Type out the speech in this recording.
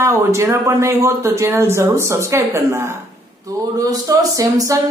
और चैनल पर नहीं हो तो चैनल जरूर सब्सक्राइब करना। तो दोस्तों, सैमसंग।